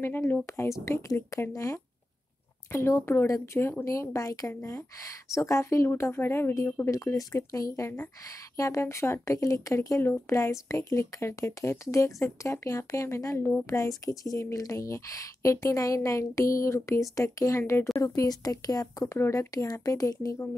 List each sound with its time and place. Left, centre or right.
0.0 s speech: left
0.5 s a woman's voice: left
6.9 s a woman's voice: left
18.1 s speech: left
19.1 s speech: left
19.5 s speech: left